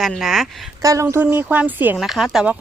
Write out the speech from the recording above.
กันนะ การลงทุนมีความเสี่ยงนะคะ แต่ว่า